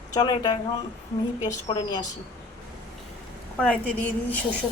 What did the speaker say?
চলো এটা এখন মিহি পেস্ট করে নিয়ে আসি। কড়াইতে দিয়ে দিই সর্ষের।